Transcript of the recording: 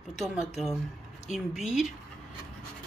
Потом это имбирь.